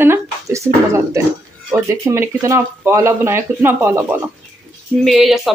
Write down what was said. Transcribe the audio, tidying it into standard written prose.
है ना, तो इससे मज़ा आता है। और देखें मैंने कितना पाला बनाया, कितना पाला पाला मेरे जैसा।